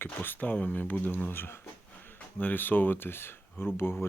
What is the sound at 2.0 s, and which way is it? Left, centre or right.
A man's voice, left.